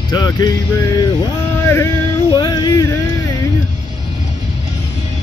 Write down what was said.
To keep me right here waiting.